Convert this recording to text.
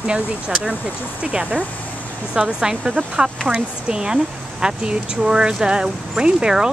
Knows each other and pitches together. You saw the sign for the popcorn stand. After you tour the rain barrel,